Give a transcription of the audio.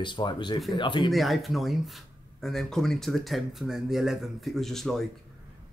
This fight was it? I think in the 8th, 9th, and then coming into the 10th and then the 11th, it was just like.